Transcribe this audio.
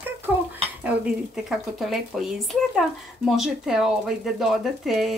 Kako, evo vidite kako to lepo izgleda. Možete da dodate.